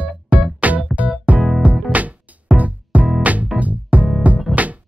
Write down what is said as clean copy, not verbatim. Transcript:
(no speech)